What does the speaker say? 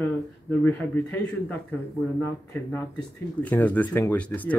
The rehabilitation doctor cannot distinguish. Cannot distinguish these two.